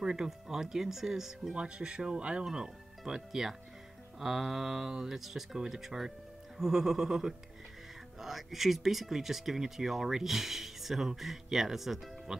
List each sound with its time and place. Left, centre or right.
0.0 s speech: centre
1.5 s speech: centre